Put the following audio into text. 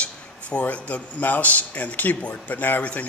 for the mouse and the keyboard, but now everything